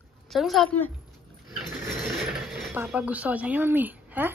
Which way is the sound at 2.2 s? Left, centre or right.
Centre.